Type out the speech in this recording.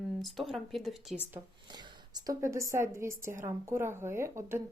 100 грам піде в тісто. 150-200 грам кураги, 1